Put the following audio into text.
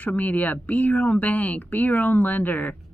Media, be your own bank, be your own lender.